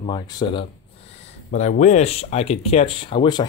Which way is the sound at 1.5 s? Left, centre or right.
Left.